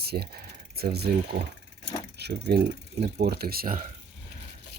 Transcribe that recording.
Це взимку, щоб він не портився.